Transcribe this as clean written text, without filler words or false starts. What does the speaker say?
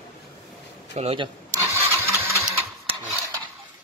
Có lửa chưa?